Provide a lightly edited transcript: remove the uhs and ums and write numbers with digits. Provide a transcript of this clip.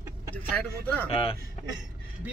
जब साइड में उतरा। हाँ।